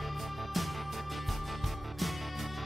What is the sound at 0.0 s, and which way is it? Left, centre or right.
Music, centre.